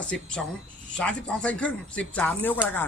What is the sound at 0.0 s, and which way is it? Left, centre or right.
Speech, centre.